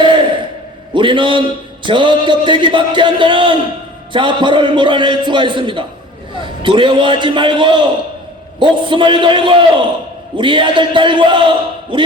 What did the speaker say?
우리는 저 껍데기밖에 안 되는 좌파를 몰아낼 수가 있습니다. 두려워하지 말고 목숨을 걸고 우리 아들, 딸과 우리